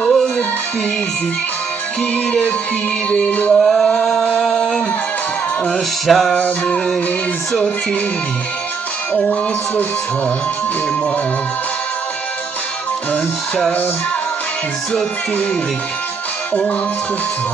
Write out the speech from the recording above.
De physique qui les lois, un charme ésotérique entre toi et moi, un charme ésotérique entre toi.